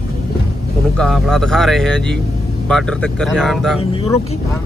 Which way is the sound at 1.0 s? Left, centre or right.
Centre.